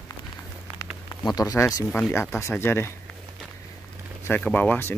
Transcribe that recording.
Motor saya simpan di atas saja deh. Saya ke bawah sini.